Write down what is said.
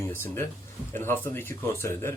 Bünyesinde. Yani haftada iki konser eder.